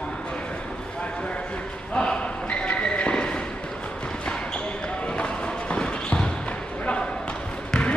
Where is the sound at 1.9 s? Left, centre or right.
Left.